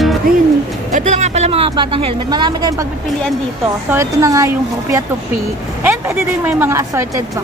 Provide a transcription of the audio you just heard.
Ayun. Ito na nga pala mga batang helmet. Marami kayong pagpipilian dito. So, ito na nga yung Hopia Tupi. And pwede din may mga assorted.